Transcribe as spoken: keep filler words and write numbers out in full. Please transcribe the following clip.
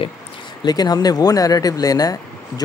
लेकिन हमने वो नैरेटिव लेना है। जो।